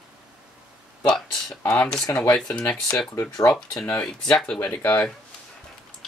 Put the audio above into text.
But I'm just going to wait for the next circle to drop to know exactly where to go.